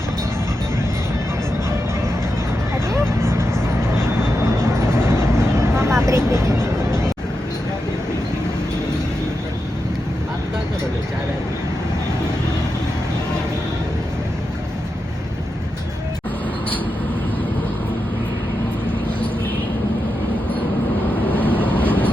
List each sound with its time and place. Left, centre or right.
2.9 s vehicle: right
21.3 s vehicle: left